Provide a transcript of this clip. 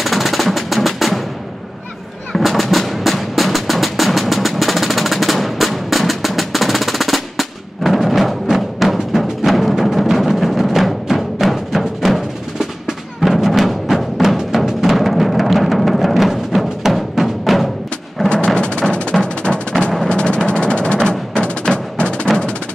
(no speech)